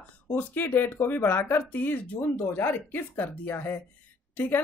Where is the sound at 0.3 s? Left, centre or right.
Left.